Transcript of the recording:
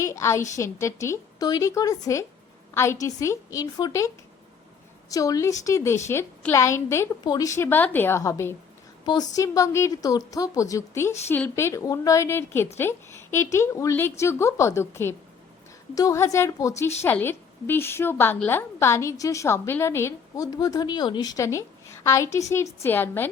AI সেন্টারটি তৈরি করেছে আইটিসি ইনফোটেক। 40টি দেশের ক্লায়েন্টদের পরিষেবা দেওয়া হবে। পশ্চিমবঙ্গের তথ্য প্রযুক্তি শিল্পের উন্নয়নের ক্ষেত্রে এটি উল্লেখযোগ্য পদক্ষেপ। 2025 সালের বিশ্ব বাংলা বাণিজ্য সম্মেলনের উদ্বোধনী অনুষ্ঠানে আইটিসির চেয়ারম্যান।